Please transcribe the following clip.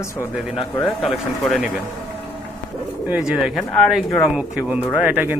So দেরি না করে কালেকশন করে নেবেন। এই যে দেখেন আরেক জোড়া মুখী বন্ধুরা, এটা কিন্তু।